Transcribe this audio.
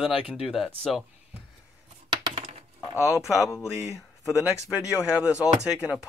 Then I can do that. So I'll probably, for the next video, have this all taken apart.